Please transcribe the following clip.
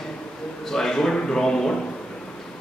So I'll go into draw mode.